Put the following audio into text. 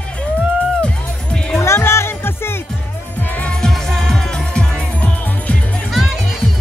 כולם להרים כוסית!